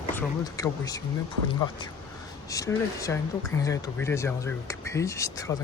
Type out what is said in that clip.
고스러움을 느껴보실 수 있는 부분인 것 같아요. 실내 디자인도 굉장히 또 미래지향적이고 이렇게 베이지 시트라든가.